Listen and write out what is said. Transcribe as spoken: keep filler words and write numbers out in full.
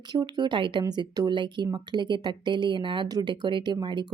Cute cute items ಇತ್ತು. Like ಈ ಮಕ್ಕಳಿಗೆ ತಟ್ಟೆಯಲ್ಲಿ ಏನಾದರೂ ಡೆಕೋರೇಟಿವ್ ಮಾಡಿ.